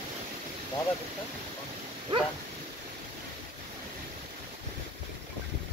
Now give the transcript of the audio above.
Radhakrishna.